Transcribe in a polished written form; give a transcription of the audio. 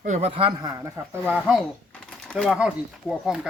เออมาทานหานะครับ แต่ว่าเฮาสิกลัวพร้อมกัน